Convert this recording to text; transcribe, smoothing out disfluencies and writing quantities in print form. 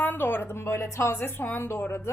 Soğan doğradım, böyle taze soğan doğradım.